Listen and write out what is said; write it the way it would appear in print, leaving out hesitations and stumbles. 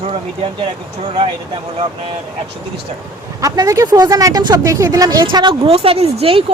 ছোটটা মিডিয়াম চার একদম ছোটটা, এটার দাম হলো আপনার 130 টাকা। আপনাদেরকে ফ্রোজেন আইটেম সব দেখিয়ে দিলাম। এছাড়াও গ্রোসারিজ যেই